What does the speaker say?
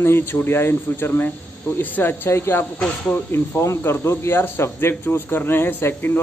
नहीं छूट जाए इन फ्यूचर में। तो इससे अच्छा है कि आपको उसको इन्फॉर्म कर दो कि यार सब्जेक्ट चूज़ करने हैं सेकंड।